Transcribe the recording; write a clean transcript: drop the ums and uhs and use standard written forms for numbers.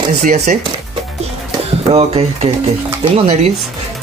Eso ya sé. Ok. Tengo nervios.